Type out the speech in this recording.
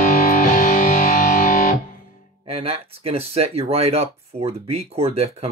And that's going to set you right up for the B chord that comes.